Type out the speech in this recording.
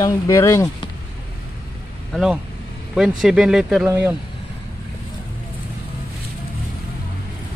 Ang bearing, ano, 0.7 liter lang yon.